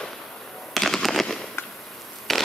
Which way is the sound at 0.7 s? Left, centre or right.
Centre.